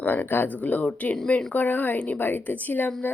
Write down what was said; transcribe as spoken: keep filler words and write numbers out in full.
আমার গাছগুলো ট্রিটমেন্ট করা হয়নি, বাড়িতে ছিলাম না।